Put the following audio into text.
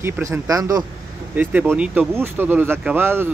Aquí presentando este bonito bus, todos los acabados.